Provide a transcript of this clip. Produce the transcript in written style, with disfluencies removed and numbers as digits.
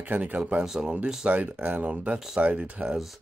Mechanical pencil on this side, and on that side it has